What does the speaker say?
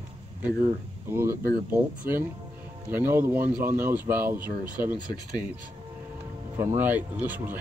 bigger, a little bit bigger bolts in, because I know the ones on those valves are 7/16. If I'm right, this was a